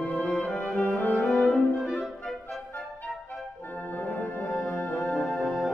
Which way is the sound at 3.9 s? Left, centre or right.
Left.